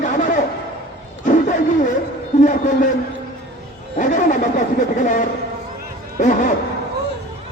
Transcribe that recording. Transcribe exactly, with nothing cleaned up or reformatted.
আবারও ছুটে গিয়ে ক্লিয়ার করলেন এগারো নম্বর জার্সিতে খেলোয়াড় ওহাব।